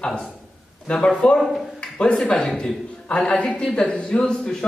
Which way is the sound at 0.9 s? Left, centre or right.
Left.